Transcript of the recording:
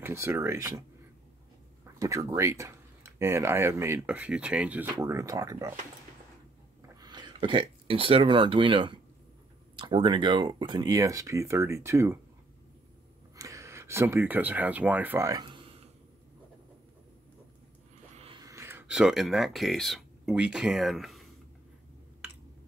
Consideration, which are great. And I have made a few changes that we're going to talk about. Okay, instead of an Arduino, we're going to go with an ESP32 simply because it has Wi-Fi. So in that case, we can